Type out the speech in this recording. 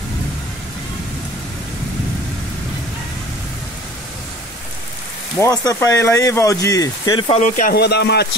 Mostra pra ele aí, Valdir, que ele falou que a rua da Matinha.